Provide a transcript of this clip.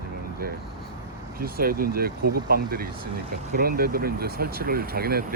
아니면 이제 기숙사에도 이제 고급 방들이 있으니까 그런 데들은 이제 설치를 자기네들이.